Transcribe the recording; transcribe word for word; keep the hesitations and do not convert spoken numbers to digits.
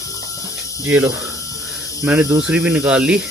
ये लो, मैंने दूसरी भी निकाल ली।